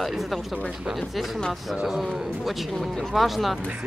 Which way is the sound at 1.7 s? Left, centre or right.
Centre.